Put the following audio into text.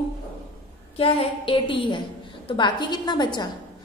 क्या है, 8e है, तो बाकी कितना बचा?